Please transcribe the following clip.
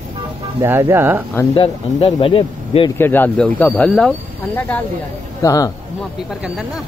लिहाजा अंदर अंदर भले बेड के डाल दो, उसका भर लाओ। अंदर डाल दिया। कहाँ? वहाँ पेपर के अंदर ना।